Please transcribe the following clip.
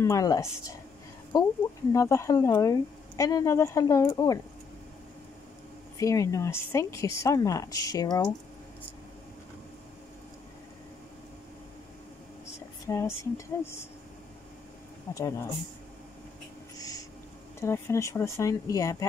My list. Oh, another hello and another hello. Oh, very nice. Thank you so much, Cheryl. Is that flower centers? I don't know. Did I finish what I was saying? Yeah, about.